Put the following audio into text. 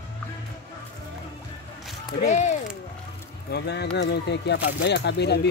Quer ver? Vamos ver uma grandona que tem aqui, rapaz. Daí acabei da.